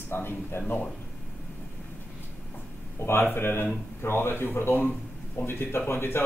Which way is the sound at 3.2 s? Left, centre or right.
Left.